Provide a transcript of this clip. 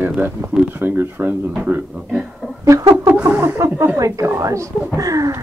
Yeah, that includes fingers, friends, and fruit. Okay. Oh my gosh.